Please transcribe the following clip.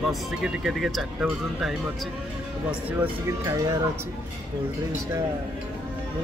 ବସିକି ଟିକେ ଟିକେ 4ଟା ପର୍ଯ୍ୟନ୍ତ ଟାଇମ୍ ଅଛି, ବସି ବସିକି ଖାଇବାର ଅଛି। କୋଲ୍ଡ ଡ୍ରିଙ୍କସଟା।